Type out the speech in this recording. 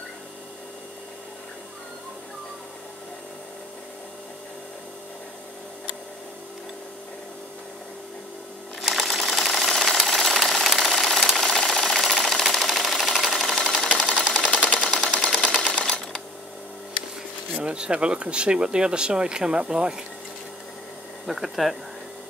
Now let's have a look and see what the other side come up like. Look at that.